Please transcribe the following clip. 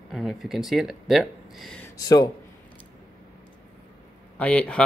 I don't know if you can see it there. So I have